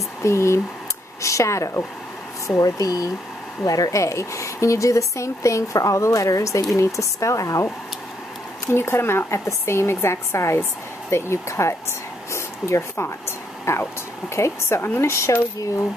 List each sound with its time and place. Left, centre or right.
0.2 s speech: left
8.6 s speech: left
12.3 s a sound: left
13.7 s speech: left